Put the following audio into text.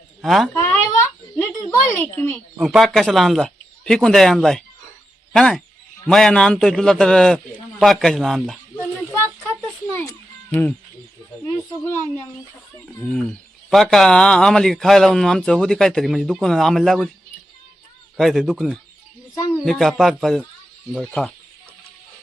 हा. काय वा, नीटच बोलले की मी. मग पाक कशाला आणला? फेकून द्याय आणलाय का नाही? मयानं आणतोय तुला तर पाक कशाला आणला? पण मी पाक खातच नाही. नुसतं गुलाबजामुन खाते. पाक आम्हाला खायला लावून आमचं होती काहीतरी, म्हणजे दुखून आम्हाला लागू दे काहीतरी दुखणं. चांगलं. नाही का पाक पाक बरं खा.